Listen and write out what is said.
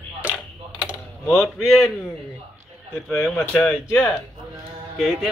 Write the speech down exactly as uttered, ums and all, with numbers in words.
Một viên. Tuyệt vời ông mặt trời chưa? Kế tiếp.